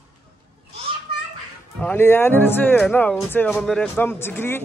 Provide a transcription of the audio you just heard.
अनि यहाँनिर चाहिँ होइन ऊ चाहिँ अब मेरो एकदम जिग्री।